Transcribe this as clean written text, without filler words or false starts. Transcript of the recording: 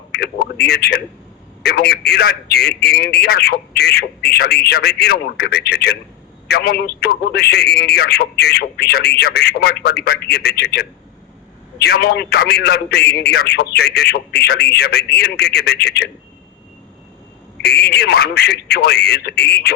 Vote দিয়েছেন এবং এ রাজ্যে ইন্ডিয়ার সবচেয়ে শক্তিশালী হিসাবে তৃণমূলকে বেছেছেন। যেমন উত্তরপ্রদেশে ইন্ডিয়ার সবচেয়ে শক্তিশালী হিসাবে সমাজবাদী পার্টিকে বেছেছেন, যেমন তামিলনাড়ুতে ইন্ডিয়ার সবচাইতে শক্তিশালী হিসাবে ডিএমকে কে বেছেছেন। এই যে মানুষের চয়েস, এই।